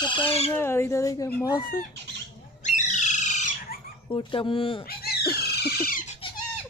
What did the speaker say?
का टाइम है और इधर एक मौसी उठ।